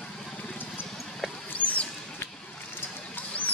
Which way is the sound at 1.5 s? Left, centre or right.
Left.